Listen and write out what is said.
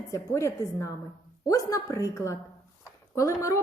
Поряд із нами. Ось, наприклад, коли ми робимо